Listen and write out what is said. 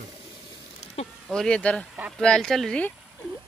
और ये इधर ट्वेल्व चल रही।